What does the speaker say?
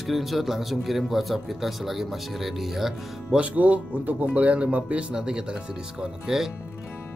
Screenshot langsung kirim ke WhatsApp kita selagi masih ready ya. Bosku, untuk pembelian 5 piece nanti kita kasih diskon, oke?